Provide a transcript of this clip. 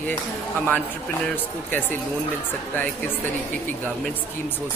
है, हम एंटरप्रेन्योर्स को कैसे लोन मिल सकता है, किस तरीके की गवर्नमेंट स्कीम्स हो।